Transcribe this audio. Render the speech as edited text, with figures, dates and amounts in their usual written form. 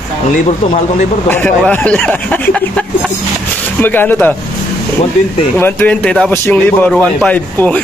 Ang labor to, mahal tong labor to. Wala. Magkano to? 120. 120, tapos yung labor 1.5 po.